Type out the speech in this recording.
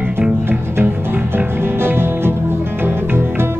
(no speech)